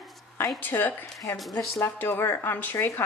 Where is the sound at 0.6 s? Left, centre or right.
Left.